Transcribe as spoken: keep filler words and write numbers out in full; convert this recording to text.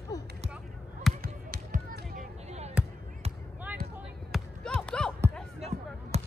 Go, go!